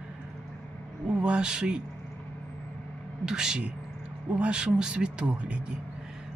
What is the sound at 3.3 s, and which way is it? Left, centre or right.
Speech, centre.